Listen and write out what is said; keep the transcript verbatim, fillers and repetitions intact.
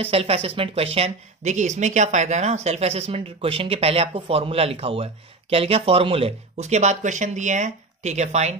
Self assessment question, देखिए इसमें क्या फायदा है ना, self assessment question के पहले आपको फॉर्मूला लिखा हुआ है, क्या लिखा है, फॉर्मूले, उसके बाद क्वेश्चन दिए हैं, ठीक है फाइन।